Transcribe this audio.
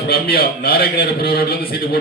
ரம்யா நாராயணர் பிரிவு ரோட்ல இருந்து சீட்டு.